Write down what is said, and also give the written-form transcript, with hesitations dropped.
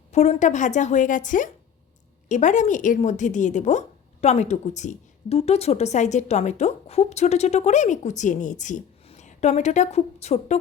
ফোড়নটা ভাজা হয়ে গেছে। এবার আমি এর মধ্যে দিয়ে দেব টমেটো কুচি। দুটো ছোটো সাইজের টমেটো খুব ছোট ছোট করে আমি কুচিয়ে নিয়েছি। টমেটোটা খুব ছোট্ট।